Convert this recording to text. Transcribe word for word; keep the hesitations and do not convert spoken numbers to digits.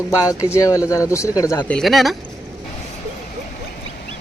बाकी जेवायला जरा दुसरीकडे जाता येईल का नाही ना?